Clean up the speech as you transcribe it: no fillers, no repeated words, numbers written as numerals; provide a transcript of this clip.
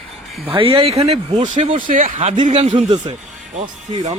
ভাইয়া এখানে বসে বসে হাদির গান শুনতেছে। অস্থির।